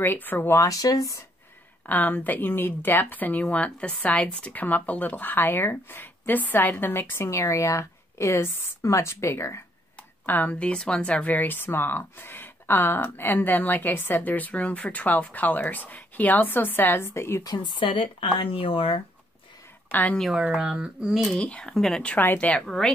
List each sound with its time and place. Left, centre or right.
0.0 s speech: left
0.6 s speech: left
1.9 s speech: left
10.2 s speech: left
17.4 s speech: left
19.9 s speech: left
20.3 s speech: centre
21.4 s speech: centre
22.0 s speech: left
22.6 s speech: centre